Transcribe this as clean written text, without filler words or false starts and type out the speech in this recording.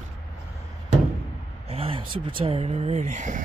And I am super tired already.